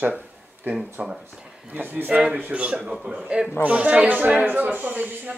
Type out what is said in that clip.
Przed tym, co napisałem. Nie zniżajmy się do tego poziomu. Przejdźmy. Odpowiedzieć na